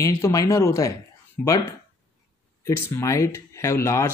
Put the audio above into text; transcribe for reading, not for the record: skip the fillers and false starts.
Change तो minor होता है, but it's might have large।